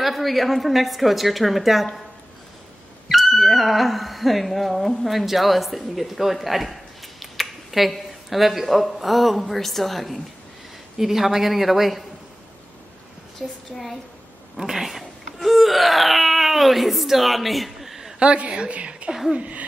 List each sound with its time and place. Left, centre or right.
0.0 s a woman's voice: centre
3.1 s speech: centre
13.4 s speech: centre
14.6 s wail: centre
18.2 s a woman's voice: right
19.3 s a sound: right